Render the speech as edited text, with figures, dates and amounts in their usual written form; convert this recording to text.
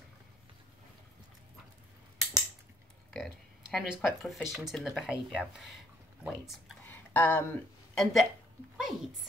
Good. Henry's quite proficient in the behaviour. Wait. And that, wait.